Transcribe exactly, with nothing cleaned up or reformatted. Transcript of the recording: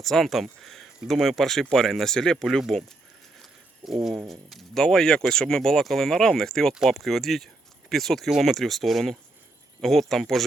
Пацан там, думаю, перший парень на селі по-любому. У, давай якось, щоб ми балакали на равных, ти от папки од'їдь п'ятсот кілометрів в сторону. Год там пожив.